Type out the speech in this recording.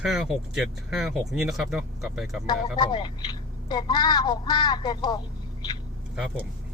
56756นี่นะครับเนาะกลับไปกลับมาครับผม 756576 ครับผม